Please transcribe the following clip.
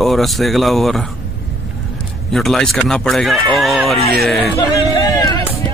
और उससे अगला ओवर यूटिलाइज करना पड़ेगा और ये।